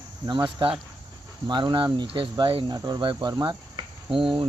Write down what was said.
નમસ્કાર, મારું નામ નિકેશભાઈ નટવરભાઈ પરમાર. હું